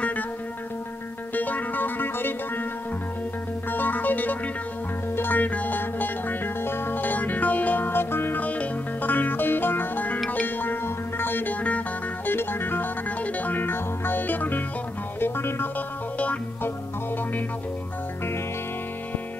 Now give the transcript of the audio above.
(no speech)